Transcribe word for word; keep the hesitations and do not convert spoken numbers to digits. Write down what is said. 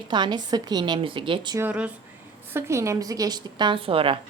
Bir tane sık iğnemizi geçiyoruz. Sık iğnemizi geçtikten sonra.